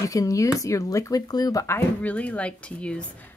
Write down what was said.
You can use your liquid glue, but I really like to use